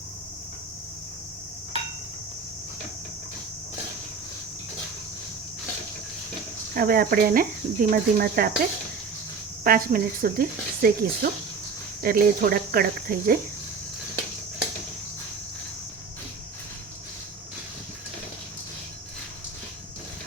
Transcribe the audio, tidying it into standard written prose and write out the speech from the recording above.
હવે આપણે એને ધીમા ધીમા તાપે 5 મિનિટ સુધી શેકીશું, એટલે એ થોડાક કડક થઈ જાય.